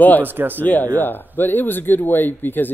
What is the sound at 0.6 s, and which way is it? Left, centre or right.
Speech, left.